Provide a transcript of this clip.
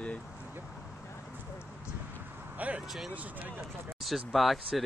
Yep. I got a chain. Let's just drag that truck out. It's just box it.